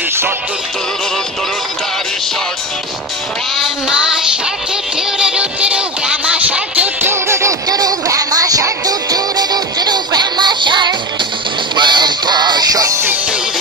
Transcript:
Shark, do do do do do do, Daddy shark. Grandma shark, do do do do do do, Grandma shark, do do do do do do, Grandma shark, do do do do do do, Grandma shark. Grandpa shark, do do.